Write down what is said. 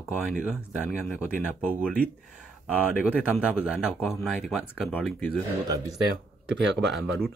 Coin nữa. Dự án ngày hôm nay có tên là Powerlist. Để có thể tham gia vào dự án đào coin hôm nay thì các bạn sẽ cần vào link phía dưới mô tả video. Tiếp theo các bạn vào nút.